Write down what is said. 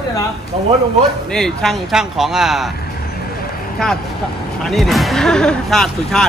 ลงวุฒิ นี่ช่างของ ชาติมานี่ดิ ชาติสุชาติ